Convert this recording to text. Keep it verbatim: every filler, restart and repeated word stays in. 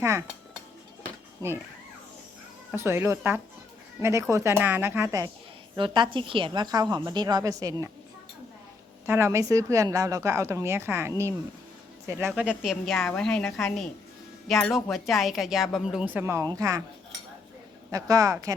ค่ะ นี่ ข้าวสวยโลตัส ไม่ได้โฆษณานะคะ แต่โลตัสที่เขียนว่าข้าวหอมมะลิร้อยเปอร์เซ็นต์น่ะ ถ้าเราไม่ซื้อเพื่อนเราเราก็เอาตรงนี้ค่ะ นิ่ม เสร็จแล้วก็จะเตรียมยาไว้ให้นะคะนี่ ยาโรคหัวใจกับยาบำรุงสมองค่ะ แล้วก็แค